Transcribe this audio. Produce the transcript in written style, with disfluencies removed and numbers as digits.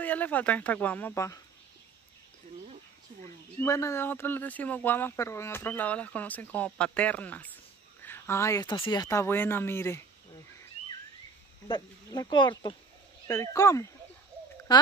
Ya le faltan estas guamas, pa. Bueno, nosotros les decimos guamas, pero en otros lados las conocen como paternas. Ay, esta sí ya está buena, mire. La corto. ¿Pero y cómo?